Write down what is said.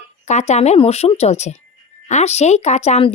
কাঁচা আমের মরশুম চলছে, আর সেই কাঁচা আম।